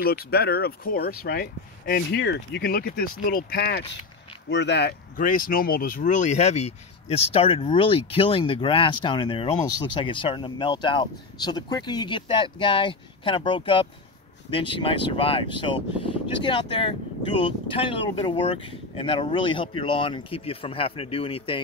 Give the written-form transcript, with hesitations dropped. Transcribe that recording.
Looks better, of course, right? And here, you can look at this little patch where that gray snow mold was really heavy. It started really killing the grass down in there. It almost looks like it's starting to melt out. So the quicker you get that guy kind of broke up, then she might survive. So just get out there, do a tiny little bit of work, and that'll really help your lawn and keep you from having to do anything.